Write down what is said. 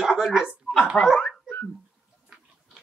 Je vais lui expliquer.